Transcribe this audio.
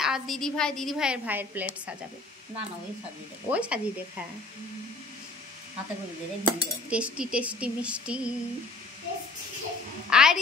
আর দিদি ভাই, দিদি ভাইয়ের ভাইয়ের প্লেট সাজাবে। না না, ওই সাজিয়ে দেবে। ওই সাজিয়ে দেখ, হ্যাঁ। হাতে করে দিলে ভেঙে যাবে। টেস্টি টেস্টি মিষ্টি। আর।